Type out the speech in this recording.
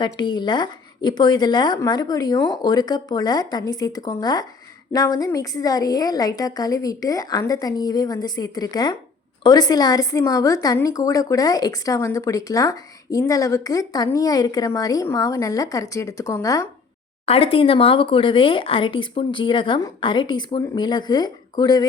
கட்டி இல்லை. இப்போ இதில் மறுபடியும் 1 கப் போல் தண்ணி சேர்த்துக்கோங்க. நான் வந்து மிக்ஸி ஜாரையே லைட்டாக கழுவிட்டு அந்த தண்ணியவே வந்து சேர்த்துருக்கேன். ஒரு சில அரிசி மாவு தண்ணி கூட கூட எக்ஸ்ட்ரா வந்து பிடிக்கலாம். இந்த அளவுக்கு தண்ணியாக இருக்கிற மாதிரி மாவை நல்லா கரைச்சி எடுத்துக்கோங்க. அடுத்து இந்த மாவு கூடவே 1/2 டீஸ்பூன் ஜீரகம், 1/2 டீஸ்பூன் மிளகு, கூடவே